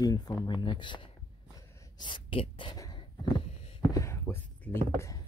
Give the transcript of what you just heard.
For my next skit with Link.